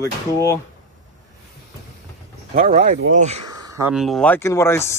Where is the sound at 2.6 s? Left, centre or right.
Right.